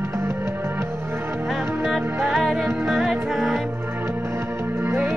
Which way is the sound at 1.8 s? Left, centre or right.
Centre.